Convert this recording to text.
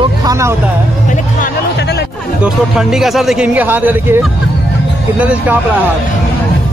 खाना होता है पहले खाना लो। दोस्तों ठंडी का असर देखिए इनके हाथ का, देखिए कितना तेज कांप रहा है हाथ।